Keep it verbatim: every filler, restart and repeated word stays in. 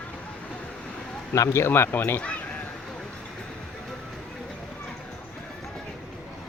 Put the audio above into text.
น้ำเยอะมากวันนี้